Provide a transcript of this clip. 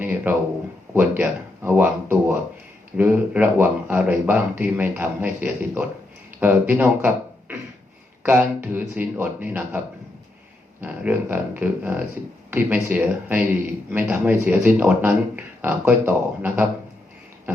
นี่เราควรจะวางตัวหรือระวังอะไรบ้างที่ไม่ทำให้เสียศีลอด พี่น้องครับ การถือศีลอดนี่นะครับ เรื่องการถือ ที่ไม่เสียให้ไม่ทำให้เสียศีลอดนั้นก็ต่อนะครับ